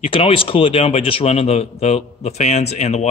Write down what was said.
You can always cool it down by just running the fans and the